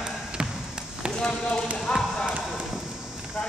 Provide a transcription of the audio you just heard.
We're going to go with the outside foot. Try